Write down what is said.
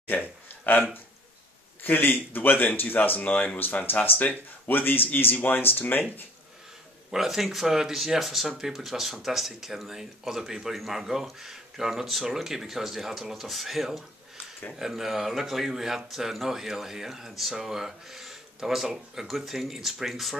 Okay. Clearly, the weather in 2009 was fantastic. Were these easy wines to make? Well, I think for this year, for some people it was fantastic, and other people in Margaux, they are not so lucky because they had a lot of hail. Okay. And luckily we had no hail here, and so that was a good thing in spring.